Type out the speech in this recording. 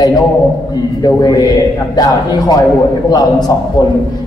โน่ เดอะเวย์นับดาวที่คอยโหวตให้พวกเราทั้งสองคน